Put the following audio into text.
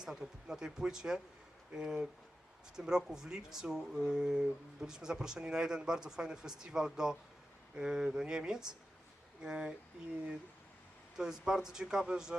Na tej płycie. W tym roku w lipcu byliśmy zaproszeni na jeden bardzo fajny festiwal do Niemiec. I to jest bardzo ciekawe, że